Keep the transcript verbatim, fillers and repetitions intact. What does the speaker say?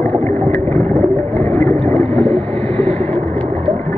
(no speech)